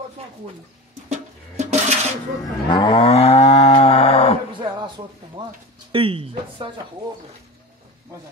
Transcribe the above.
Uma coisa. Zerar solto pro manto. Ih. 7 arroba. Mas.